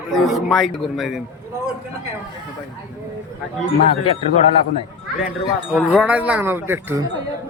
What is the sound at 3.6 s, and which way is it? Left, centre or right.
Speech, left.